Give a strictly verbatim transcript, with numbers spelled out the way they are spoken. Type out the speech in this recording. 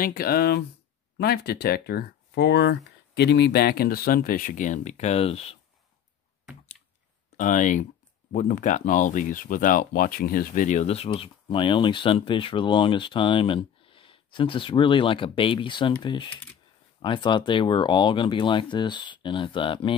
Thank um, Knife Detector for getting me back into sunfish again, because I wouldn't have gotten all these without watching his video. This was my only sunfish for the longest time, and since it's really like a baby sunfish, I thought they were all gonna be like this, and I thought, man,